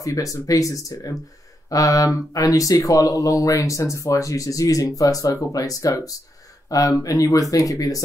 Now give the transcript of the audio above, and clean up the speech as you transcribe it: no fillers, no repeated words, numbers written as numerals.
Few bits and pieces to him. And you see quite a lot of long-range centerfire shooters using first focal plane scopes. And you would think it'd be the